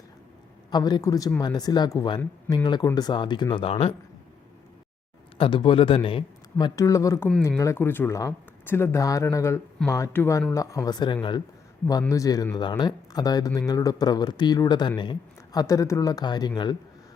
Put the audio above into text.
അവരെക്കുറിച്ച് മനസ്സിലാക്കുവാൻ നിങ്ങളെക്കൊണ്ട് സാധിക്കുന്നതാണ്. അതുപോലെ തന്നെ മറ്റുള്ളവർക്കും നിങ്ങളെക്കുറിച്ചുള്ള ചില ധാരണകൾ മാറ്റുവാനുള്ള അവസരങ്ങൾ വന്നു ചേരുന്നതാണ്. അതായത് നിങ്ങളുടെ പ്രവൃത്തിയിലൂടെ തന്നെ അത്തരത്തിലുള്ള കാര്യങ്ങൾ.